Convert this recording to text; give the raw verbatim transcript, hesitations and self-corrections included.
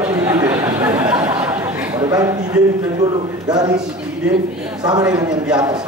Kalau baik ide dan dulu garis ide sama dengan yang di atas.